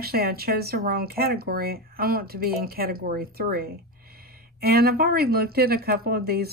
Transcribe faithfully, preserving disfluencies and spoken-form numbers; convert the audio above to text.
Actually, I chose the wrong category. I want to be in category three. And I've already looked at a couple of these.